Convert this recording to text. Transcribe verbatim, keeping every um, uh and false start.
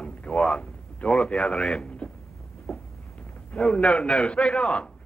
Go on. Door at the other end. No, no, no. Straight on.